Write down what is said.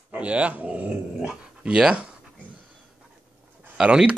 Yeah. Yeah. I don't need